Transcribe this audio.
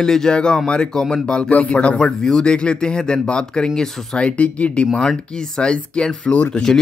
ले जाएगा हमारे कॉमन बालकनी की। फटाफट व्यू देख लेते हैं, then बात करेंगे सोसाइटी की, डिमांड की, साइज की एंड फ्लोर। तो चलिए।